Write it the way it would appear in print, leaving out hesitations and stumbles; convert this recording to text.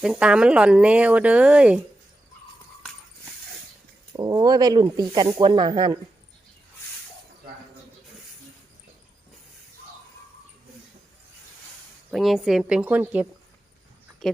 เป็นตามันหล่อนแน่โอเด้ย โอ้ย วัยรุ่นตีกันกวนหน้าฮ้าน พ่อใหญ่เสมเป็นคนเก็บ